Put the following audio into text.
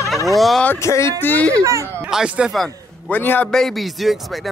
What, Katie? Hi, Stefan. When you have babies, do you expect them